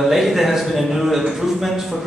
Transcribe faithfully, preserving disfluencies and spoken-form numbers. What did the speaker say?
Lately there has been a new improvement for